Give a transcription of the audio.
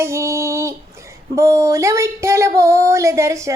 नाही. बोल विठ्ठल बोल दर्शन.